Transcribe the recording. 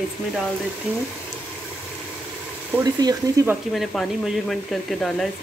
इसमें डाल देती हूँ। थोड़ी सी यखनी थी, बाकी मैंने पानी मेजरमेंट करके डाला है।